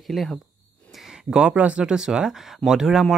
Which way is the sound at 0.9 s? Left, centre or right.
Centre.